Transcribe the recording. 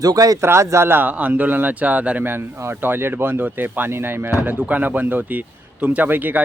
जो काही त्रास झाला आंदोलनाच्या दरम्यान, टॉयलेट बंद होते, पाणी नाही मिळालं, दुकानं बंद होती, तुमच्यापैकी काय?